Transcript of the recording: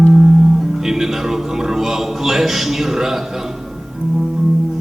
І ненароком рвав клешні ракам.